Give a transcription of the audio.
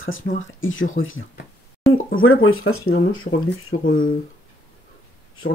Strass noirs et je reviens. Donc voilà pour les strass, finalement je suis revenue sur